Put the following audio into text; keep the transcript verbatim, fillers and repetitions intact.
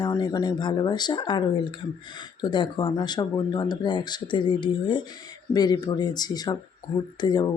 অনেক অনেক ভালোবাসা আর welcome. তো দেখো, আমরা সব বন্ধুবান্ধবরা একসাথে রেডি হয়ে বেরিয়ে পড়েছি, সব ঘুরতে যাব।